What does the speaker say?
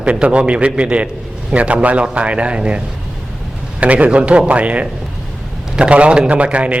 เป็นต้นว่ามีฤทธิ์มีเดชเนี่ยทำร้ายเราตายได้เนี่ย อันนี้คือคนทั่วไปฮะ แต่พอเราถึงธรรมกายใน